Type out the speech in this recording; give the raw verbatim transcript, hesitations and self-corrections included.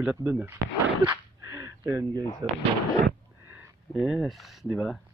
Gulat dun ah. Ayan guys. Oh. Yes, di ba?